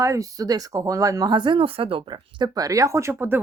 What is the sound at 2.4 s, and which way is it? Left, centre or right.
Speech, right.